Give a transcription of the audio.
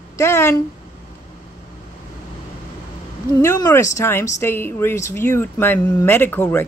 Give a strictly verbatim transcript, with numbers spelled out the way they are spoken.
Then, numerous times they reviewed my medical records.